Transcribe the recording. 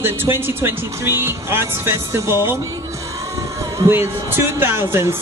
The 2023 Arts Festival with 2,000.